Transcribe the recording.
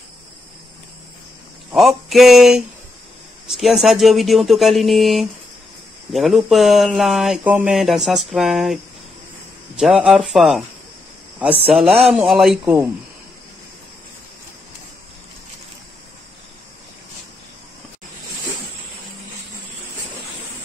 Okey. Sekian saja video untuk kali ini. Jangan lupa like, komen dan subscribe. Ja'arfa. Assalamualaikum.